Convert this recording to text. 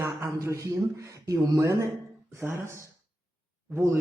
Андрогін, і у мене зараз.